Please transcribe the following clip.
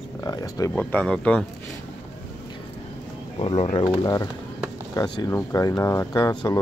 Ah, ya estoy botando todo. Por lo regular casi nunca hay nada acá, solo.